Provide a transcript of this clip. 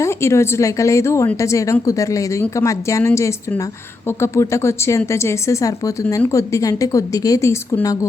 ఈరోజు లెగలేదు, వంట చేయడం కుదరలేదు. ఇంకా మధ్యాహ్నం చేస్తున్నా. ఒక పూటకు వచ్చేంత చేస్తే సరిపోతుందని కొద్దిగంటే కొద్దిగే తీసుకున్నా.